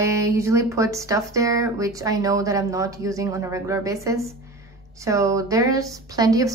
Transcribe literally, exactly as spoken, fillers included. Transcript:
I usually put stuff there which I know that I'm not using on a regular basis. So there's plenty of